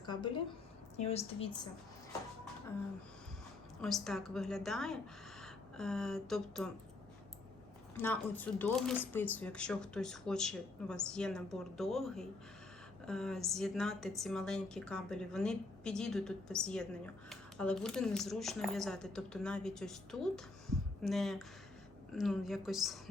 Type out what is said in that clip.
Кабелі. І ось дивіться, ось так виглядає. Тобто на оцю довгу спицю, якщо хтось хоче, у вас є набор довгий, з'єднати ці маленькі кабелі, вони підійдуть тут по з'єднанню, але буде незручно в'язати. Тобто навіть ось тут не, ну, якось.